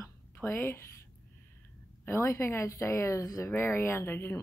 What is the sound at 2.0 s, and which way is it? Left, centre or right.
Speech, left.